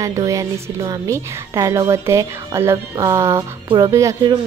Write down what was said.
দৈ আনিছিলোঁ আমি, তাৰ লগতে অলপ পূৰবী গাখীৰো।